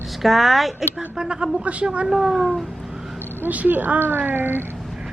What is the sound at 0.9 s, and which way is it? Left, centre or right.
Speech, right.